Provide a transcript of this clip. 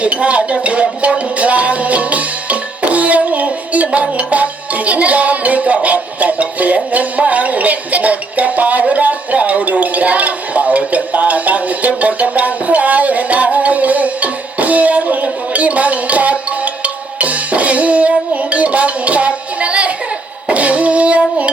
ถ้าจะเสื่อมมนต์คลัง เพียงอีมังปักหญิงยอมให้กอดแต่ต้องเสียเงินมั่งหมดกระเป๋ารักเรารุงรังเป่าจนตาตั้งจนหมดกำลังภายใน เพียงอีมังปัด เพียงอีมังปัด กินอะไร เพียง